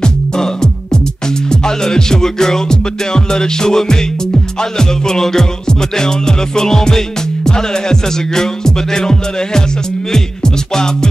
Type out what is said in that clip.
I love to chill with girls, but they don't love to chill with me. I love to feel on girls, but they don't love to feel on me. I love to have sex with girls, but they don't love to have sex with me. That's why I feel.